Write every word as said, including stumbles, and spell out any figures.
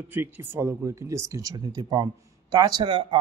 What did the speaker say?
ট্রিকটি follow করে কিন্তু screenshot নিতে পারো। তাছাড়া।